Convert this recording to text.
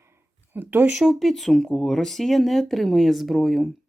То що в підсумку Росія не отримає зброю.